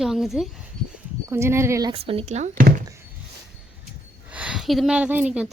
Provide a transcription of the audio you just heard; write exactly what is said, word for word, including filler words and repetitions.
வாங்குது. கொஞ்ச நேரம் ரிலாக்ஸ் பண்ணிக்கலாம். இது மேலே தான் இன்றைக்கி நான்.